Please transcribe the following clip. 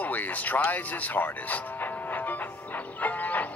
Always tries his hardest.